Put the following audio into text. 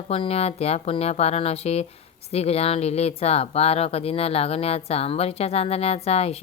पुण्य त्या पुण्यपारणशी श्री गजानन लीलेचा पार कधी न लागण्याचा अंबरीच्या चांदण्याचा.